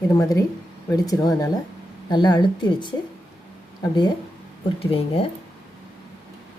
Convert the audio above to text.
இது மாதிரி வெடிச்சிடும். அதனால் நல்லா அழுத்தி வச்சு அப்படியே உருட்டி வைங்க.